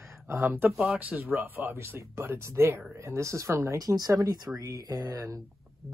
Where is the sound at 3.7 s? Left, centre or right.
Right.